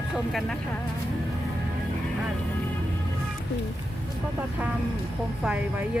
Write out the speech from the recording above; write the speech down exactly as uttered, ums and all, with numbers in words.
ชมกันนะคะ อ่า คือก็จะทำโคมไฟไว้เยอะ.